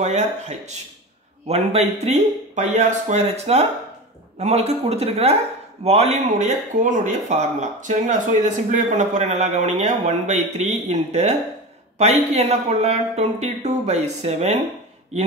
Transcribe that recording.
H. 1 by 3 pi r square h தான் நம்மளுக்கு கொடுத்துருக்கிற வால்யூம் உடைய கோனுடைய ஃபார்முலா. சரிங்களா? ஸோ இதை சிம்பிளிஃபை பண்ண போகிறேன், நல்லா கவனிங்க. 1 by 3 into bike என்ன போடலாம்? 22 by 7.